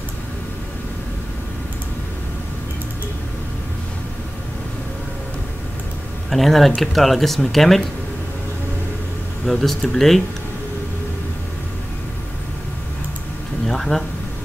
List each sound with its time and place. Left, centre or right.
6.3 s speech: centre
9.5 s speech: centre
13.7 s a sound: centre